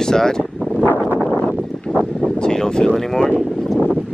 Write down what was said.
Side, so you don't feel anymore.